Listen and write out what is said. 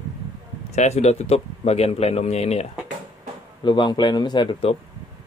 Saya sudah tutup bagian plenumnya ini ya. Lubang plenumnya saya tutup.